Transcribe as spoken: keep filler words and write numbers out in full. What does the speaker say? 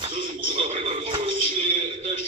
Зрозуміло. Добре, враховуючи те,